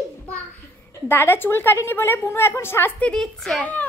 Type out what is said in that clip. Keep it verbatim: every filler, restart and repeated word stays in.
দাদা চুল কাটেনি বলে বুনু এখন শাস্তি দিচ্ছে।